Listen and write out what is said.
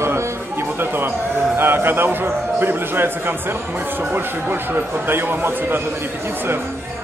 И вот этого. А когда уже приближается концерт, мы все больше и больше поддаем эмоции даже на репетициях.